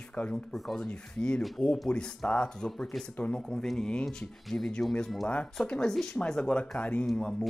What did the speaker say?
Ficar junto por causa de filho, ou por status, ou porque se tornou conveniente dividir o mesmo lar. Só que não existe mais agora carinho, amor.